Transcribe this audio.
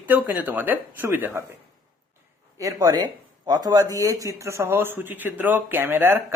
লিখতেও কিন্তু তোমাদের সুবিধে হবে। এরপরে অথবা দিয়ে চিত্রসহ সূচিছিদ্র ক্যামেরার।